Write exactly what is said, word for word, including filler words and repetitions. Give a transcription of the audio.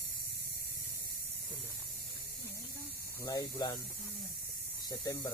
Mulai bulan September.